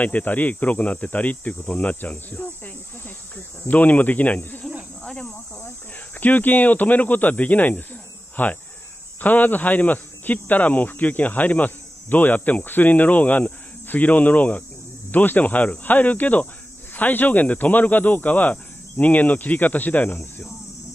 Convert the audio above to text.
いてたり黒くなってたりっていうことになっちゃうんですよ。どうしたらいいんですか、先生。どうにもできないんです。できないの？あ、でもかわいそう。腐朽菌を止めることはできないんです。はい。必ず入ります。切ったらもう腐朽菌入ります。どうやっても薬塗ろうが、杉ろ塗ろうが、どうしても入る。入るけど、最小限で止まるかどうかは人間の切り方次第なんですよ。